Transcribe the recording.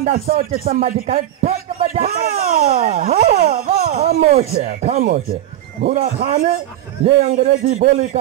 सोच समझ कर ठोक बजा कर। हाँ, वाह। खामोश है, खामोश है। भूरा खान, ये अंग्रेजी बोली का।